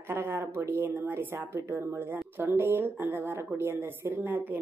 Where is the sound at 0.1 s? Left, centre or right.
Right.